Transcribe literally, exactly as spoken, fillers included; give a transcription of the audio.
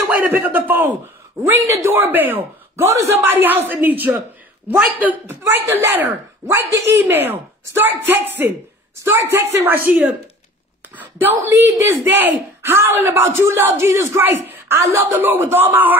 Way to pick up the phone. Ring the doorbell. Go to somebody's house, Anitra. Write the, write the letter. Write the email. Start texting. Start texting, Rashida. Don't leave this day hollering about you love Jesus Christ. I love the Lord with all my heart.